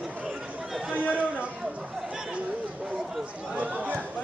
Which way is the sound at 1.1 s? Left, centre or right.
Right.